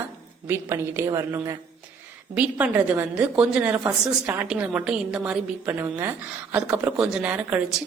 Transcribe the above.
Beat பண்ணிக்கிட்டே வரணுங்க. Beat பண்ணுறது வந்து கொஞ்ச நேரம் ஃபஸ்ட்டு ஸ்டார்டிங்கில் மட்டும் இந்த மாதிரி பீட் பண்ணுவாங்க. அதுக்கப்புறம் கொஞ்ச நேரம் கழித்து.